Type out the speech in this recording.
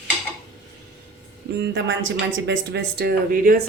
ఇంత మంచి మంచి best best videos.